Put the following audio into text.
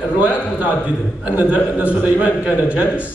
الروايات متعددة أن سليمان كان جالس.